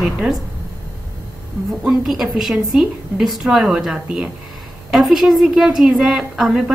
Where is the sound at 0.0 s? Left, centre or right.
Centre.